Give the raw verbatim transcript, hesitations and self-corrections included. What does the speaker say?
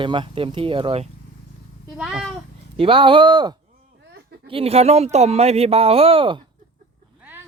มาเต็มที่อร่อย พี่บ้าว พี่บ่าวเฮ้อ กินขนมต้มไหมพี่บ่าวเฮ้อ